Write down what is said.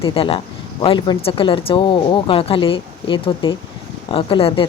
त्याला. ऑइल पेंटचं कलरचं ओकाळ खाली येत होते कलर देत.